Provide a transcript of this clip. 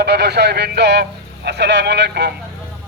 ব্যবসায়ী বৃন্দ, আসসালামু আলাইকুম।